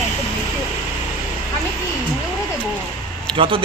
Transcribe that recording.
আমি কি উড়ে উড়ে দেবো? যত।